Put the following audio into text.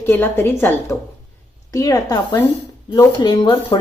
केला तरी चालतो. तीळ आता आपण लो फ्लेमवर थोडे.